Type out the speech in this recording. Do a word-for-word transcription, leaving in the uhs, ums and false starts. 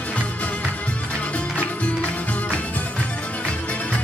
(no speech)